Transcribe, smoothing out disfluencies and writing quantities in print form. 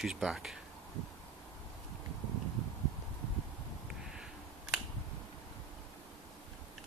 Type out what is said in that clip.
She's back.